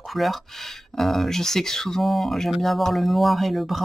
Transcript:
Couleurs. Je sais que souvent j'aime bien voir le noir et le brun.